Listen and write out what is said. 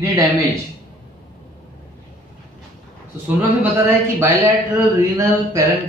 Damage. तो sonography बता रहा है कि बायलैटरल रीनल।